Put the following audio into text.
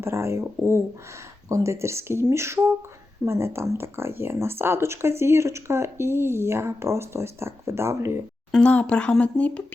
Набираю у кондитерський мішок. У мене там така є насадочка, зірочка, і я просто ось так видавлюю на пергаментний папір.